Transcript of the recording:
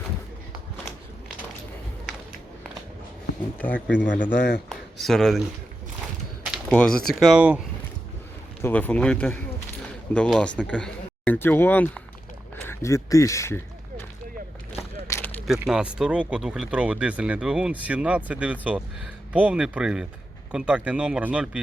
Отак він виглядає всередині. Кого зацікавив, телефонуйте до власника. Тігуан 2015 року, 2-літровий дизельний двигун, 17 900. Повний привід. Контактний номер.